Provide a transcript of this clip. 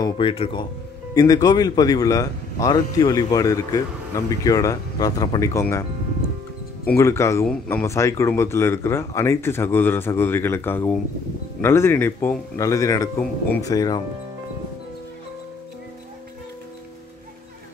நம்ம போயிட்டுருக்கோம். இந்த கோவில் பதிவில் ஆரத்தி வழிபாடு இருக்குது. நம்பிக்கையோட பிரார்த்தனை பண்ணிக்கோங்க. உங்களுக்காகவும் நம்ம சாய் குடும்பத்தில் இருக்கிற அனைத்து சகோதர சகோதரிகளுக்காகவும் நல்லது நினைப்போம், நல்லது நடக்கும். ஓம் சாய்ராம்.